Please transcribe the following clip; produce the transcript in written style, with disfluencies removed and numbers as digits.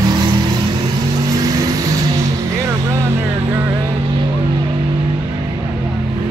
Get her run there, Jarhead.